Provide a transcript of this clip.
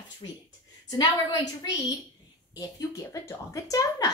To read it. So now we're going to read If You Give a Dog a Donut.